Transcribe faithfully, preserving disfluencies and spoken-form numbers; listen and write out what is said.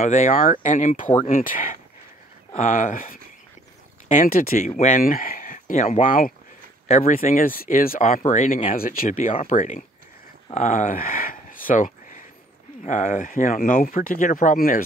They are an important uh, entity when, you know, while everything is, is operating as it should be operating. Uh, so, uh, you know, no particular problem there.